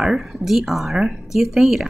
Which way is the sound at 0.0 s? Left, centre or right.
Centre.